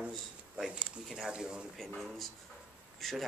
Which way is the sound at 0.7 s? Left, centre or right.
Centre.